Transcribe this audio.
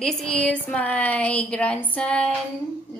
This is my grandson.